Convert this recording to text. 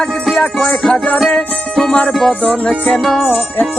দিয়া কয়, খাজারে, তোমার বদন কেন এত?